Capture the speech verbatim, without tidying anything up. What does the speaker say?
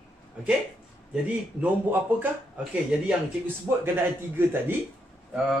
Okey. Jadi nombor apakah? Okey, jadi yang cikgu sebut gandaan tiga tadi, uh,